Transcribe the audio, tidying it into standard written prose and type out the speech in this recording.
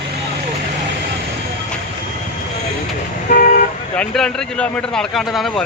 2-2.5 kilometre നടക്കാണ്ടെന്നാണ്.